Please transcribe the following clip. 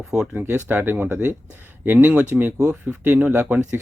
14K starting ఉంటుంది. Ending వచ్చి మీకు 15 లేకుంటే.